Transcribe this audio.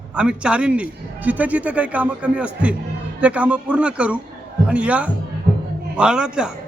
आम्ही चारींनी जिथे जिथे काही कामं कमी असतील ते कामं पूर्ण करू आणि या वार्डातल्या.